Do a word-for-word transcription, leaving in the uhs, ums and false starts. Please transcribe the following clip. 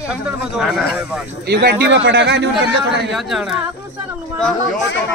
ये गाड़ी में पड़ेगा नहीं उनके थोड़ा। जाना।